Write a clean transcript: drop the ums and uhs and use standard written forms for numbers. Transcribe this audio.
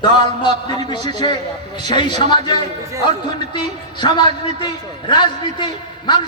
দল মত নির্বিশেষে সেই সমাজে অর্থনীতি, সমাজনীতি, রাজনীতি, মানুষ।